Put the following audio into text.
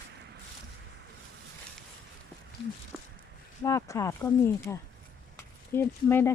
รากขาดก็มีค่ะ ที่ไม่ได้